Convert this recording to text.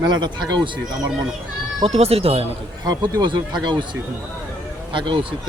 মেলাটা থাকা উচিত আমার মনে হয়। প্রতি বছরই তো হয় নাকি? হ্যাঁ, প্রতি বছর থাকা উচিত, থাকা উচিত।